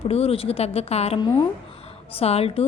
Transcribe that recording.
ఇప్పుడు రుచికి తగ్గ కారము, సాల్టు.